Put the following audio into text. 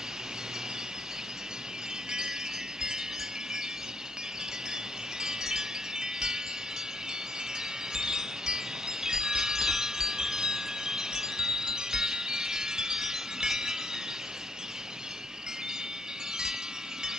(no speech)